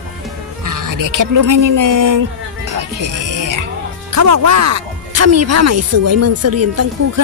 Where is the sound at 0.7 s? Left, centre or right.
Right.